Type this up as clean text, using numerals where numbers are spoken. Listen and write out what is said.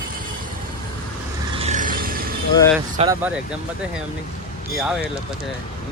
હવે 12:30 એક્ઝામ પતે છે એમની, એ આવે એટલે પછી.